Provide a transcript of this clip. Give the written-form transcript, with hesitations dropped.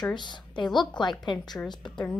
They look like pinchers, but they're